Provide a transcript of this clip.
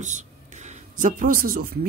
The process of.